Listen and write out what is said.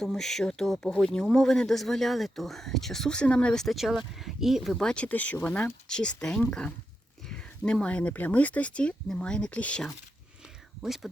Тому що то погодні умови не дозволяли, то часу все нам не вистачало. І ви бачите, що вона чистенька. Немає ні плямистості, немає ні кліща. Ось.